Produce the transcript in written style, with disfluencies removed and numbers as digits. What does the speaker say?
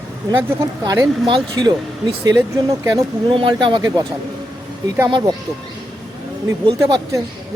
ওনার যখন কারেন্ট মাল ছিল, উনি সেলের জন্য কেন পুরনো মালটা আমাকে গছালো, এইটা আমার বক্তব্য। উনি বলতে পারছেন।